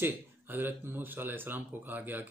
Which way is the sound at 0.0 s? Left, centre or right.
Right.